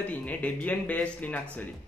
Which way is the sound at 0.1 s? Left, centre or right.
Left.